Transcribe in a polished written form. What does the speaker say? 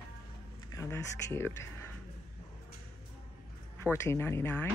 Oh, that's cute. $14.99.